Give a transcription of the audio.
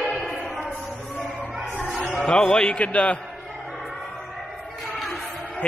Oh, well, you could.